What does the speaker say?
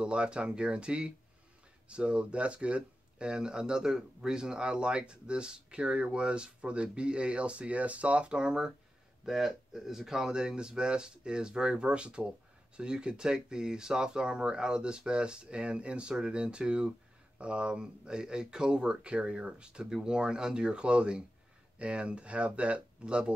A lifetime guarantee, so that's good. And another reason I liked this carrier was for the BALCS soft armor that is accommodating this vest is very versatile. So you could take the soft armor out of this vest and insert it into a covert carrier to be worn under your clothing and have that level.